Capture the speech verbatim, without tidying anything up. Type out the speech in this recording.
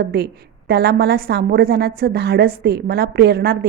दे, त्याला मला सामोरं जाण्याचं धाडस दे, मला प्रेरणा दे.